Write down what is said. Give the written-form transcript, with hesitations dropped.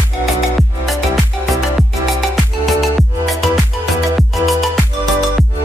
(no speech)